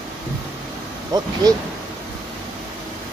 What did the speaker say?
Okay.